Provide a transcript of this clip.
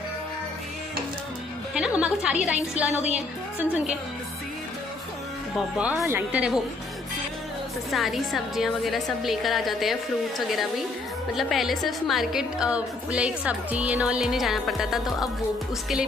है ना। मम्मा को सारी राइम्स लर्न हो गई हैं सुन सुन के। बाबा लाइटर है वो। तो सारी सब्जियां वगैरह सब लेकर आ जाते हैं, फ्रूट्स वगैरह भी। मतलब पहले सिर्फ मार्केट लाइक सब्जी एंड ऑल लेने जाना पड़ता था, तो अब वो उसके लिए।